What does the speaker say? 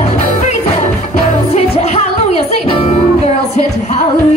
Girls hit you, hallelujah, sing. Girls hit you, hallelujah.